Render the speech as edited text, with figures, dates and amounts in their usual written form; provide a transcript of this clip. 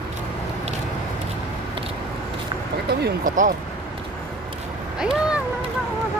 Pakita mo yung Qatar. Ayan, nakita ko.